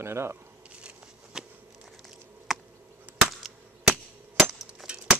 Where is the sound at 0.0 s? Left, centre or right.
Right.